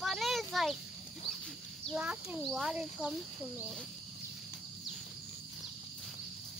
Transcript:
Funny is like splashing water comes to me.